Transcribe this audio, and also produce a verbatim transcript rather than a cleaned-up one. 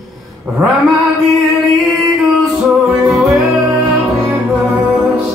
Or I might be an eagle soaring way up in the